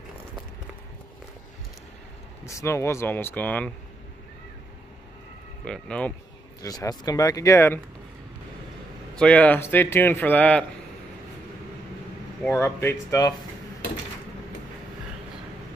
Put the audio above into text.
The snow was almost gone. But nope, it just has to come back again. So yeah, stay tuned for that. More update stuff.